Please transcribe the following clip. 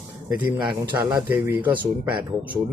ในทีมงานของชาญราชเทวีก็ 0860